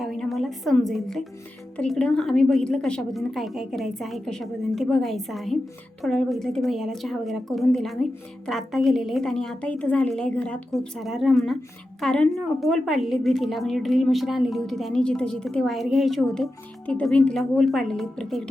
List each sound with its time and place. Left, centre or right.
0.0 s a woman's voice: centre